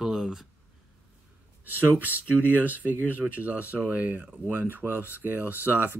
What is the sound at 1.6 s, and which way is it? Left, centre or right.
Speech, right.